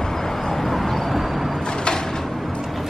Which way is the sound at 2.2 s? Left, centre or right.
Centre.